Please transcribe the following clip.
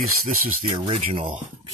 This is the original.